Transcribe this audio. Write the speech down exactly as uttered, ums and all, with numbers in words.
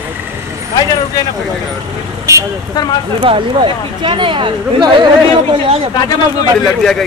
भाई जरा रुक जाए ना। सर मार अली भाई, अली भाई। पीछे ना यार। अरे लग जाएगा।